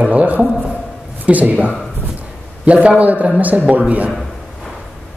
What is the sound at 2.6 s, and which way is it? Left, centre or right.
A man's voice, right.